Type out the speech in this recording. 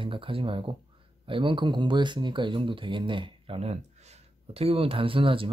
생각하지 말고, 아, 이만큼 공부했으니까 이 정도 되겠네 라는, 어떻게 보면 단순하지만.